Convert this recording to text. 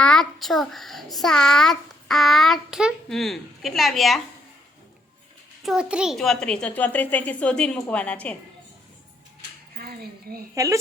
5, 6, 7, 8. કેટલા આવ્યા? 34. 34. તો 34 ત્યાંથી શોધીને મૂકવાના છે. હેલું.